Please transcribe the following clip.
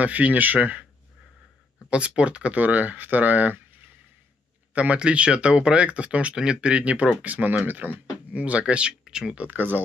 На финише. Под спорт, которая вторая. Там отличие от того проекта в том, что нет передней пробки с манометром. Ну, заказчик почему-то отказал.